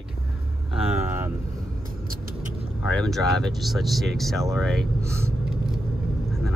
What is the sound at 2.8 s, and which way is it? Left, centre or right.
Speech, centre.